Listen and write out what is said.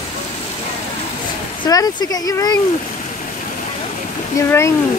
Serenity, get your ring. Your ring.